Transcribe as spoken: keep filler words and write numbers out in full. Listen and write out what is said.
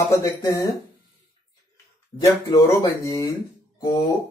पर देखते हैं, जब क्लोरोबेंजीन को।